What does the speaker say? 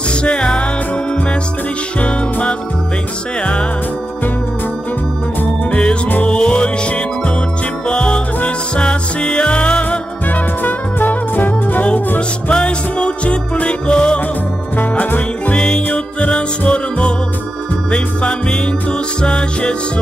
Cear, o mestre chama, vem cear. Mesmo hoje tu te podes saciar. Poucos pães multiplicou, água em vinho transformou. Vem famintos a Jesus.